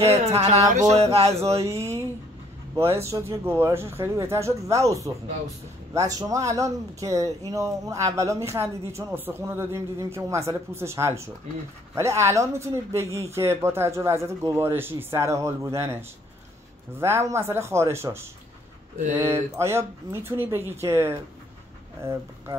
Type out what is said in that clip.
تنوع غذایی باعث شد که گوارشش خیلی بهتر شد و استخون. و شما الان که اینو اون اولا میخندیدی چون استخون رو دادیم، دیدیم که اون مسئله پوستش حل شد، ولی الان می‌تونید بگی که با توجه به وضعیت گوارشی، سر حال بودنش و اون مسئله خارشاش، آیا می‌تونی بگی که